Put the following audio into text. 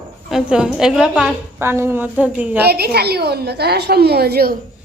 এই তো এগুলো পানির মধ্যে দিয়ে যাচ্ছে। এটি খালি অন্য, তারা সব মজো।